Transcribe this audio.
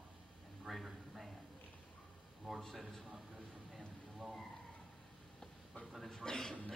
and greater than man. The Lord said it's not good for man to be alone. But for this reason,